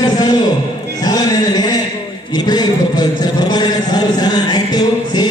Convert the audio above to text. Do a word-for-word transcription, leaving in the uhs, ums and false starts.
Sir చాలా నేను నేనే ఇప్పుడే పొరపాటైన సారు చాలా యాక్టివ్.